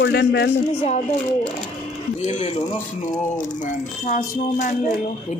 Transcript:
Golden bell इसमें ज़्यादा वो है। ये ले लो ना स्नोमैन। हाँ स्नोमैन ले लो।